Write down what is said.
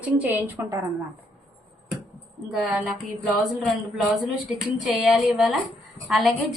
Stitching చేయించుకుంటారనమాట. ఇంకా నాకు ఈ బ్లౌజులు 2 బ్లౌజులు స్టిచ్చింగ్ చేయాలి ఇవాళ. అలాగే.